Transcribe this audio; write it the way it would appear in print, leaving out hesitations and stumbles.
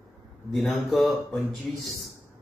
दिनांक 25.